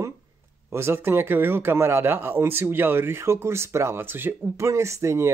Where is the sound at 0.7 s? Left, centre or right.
Right.